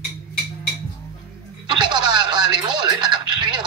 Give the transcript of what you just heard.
Tout sa pa avale mo, se sa k ap tiye.